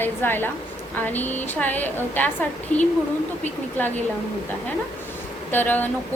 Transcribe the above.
जायला आणि त्यासाठी म्हणून तो पिकनिकला गेला नव्हता, है ना. तर नको.